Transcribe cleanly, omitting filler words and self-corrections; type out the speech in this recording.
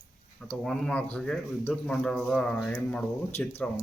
ಅಥವಾ 1 ಮಾರ್ಕ್ಸ್ಗೆ ವಿದ್ಯುತ್ ಮಂಡಲದ ಏನು ಮಾಡ್ಬೋದು, ಚಿತ್ರವನ್ನು.